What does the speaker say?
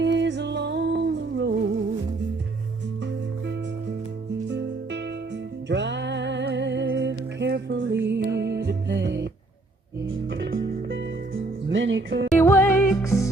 Along the road. Drive carefully to pay. Many wakes.